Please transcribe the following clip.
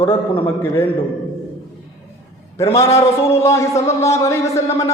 தொடர்பு நமக்கு வேண்டும். பெருமானார் ரசூலுல்லாஹி ஸல்லல்லாஹு அலைஹி வஸல்லம்.